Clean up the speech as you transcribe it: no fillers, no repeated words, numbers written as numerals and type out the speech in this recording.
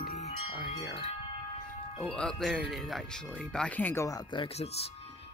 Out here. Oh, up there it is actually, but I can't go out there because it's